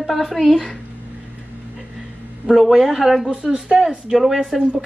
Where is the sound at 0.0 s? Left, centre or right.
Centre.